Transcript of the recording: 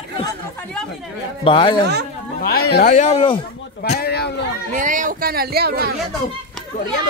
Vaya. Mira, diablo. Vaya, diablo. Mira, ya buscando al diablo. Corriendo.